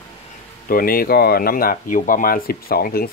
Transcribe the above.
ตัวนี้ก็น้ำหนักอยู่ประมาณ 12 ถึง